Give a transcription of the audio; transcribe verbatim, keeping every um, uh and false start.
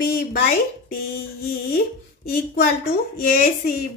By T E equal to A C.